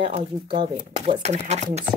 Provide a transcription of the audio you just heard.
Are you going? What's going to happen to